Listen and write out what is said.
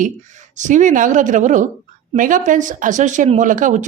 CV ನಾಗರಾಜ್ರವರು mega fans association ಮೂಲಕ.